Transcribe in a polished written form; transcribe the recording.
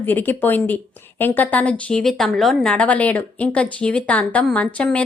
విరిగిపోయింది. ఇంకా తను జీవితంలో నడవలేడు. ఇంకా జీవితాంతం మంచం మీద.